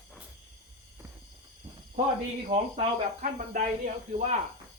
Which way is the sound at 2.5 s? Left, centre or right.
Right.